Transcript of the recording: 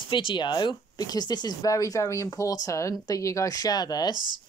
Video, because this is very, very important that you guys share this.